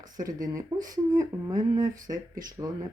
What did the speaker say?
Середини осені у мене все пішло не